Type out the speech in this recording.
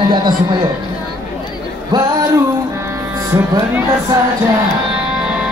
Di atas semua yuk. Baru sebentar saja.